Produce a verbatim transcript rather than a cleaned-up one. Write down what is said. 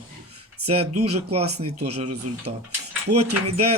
Це дуже класний теж результат. Потім іде.